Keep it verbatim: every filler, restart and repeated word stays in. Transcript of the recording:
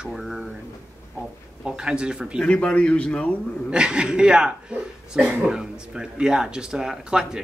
Shorter and all, all kinds of different people. Anybody who's known? Or- Yeah, some unknowns, but yeah, just uh, eclectic.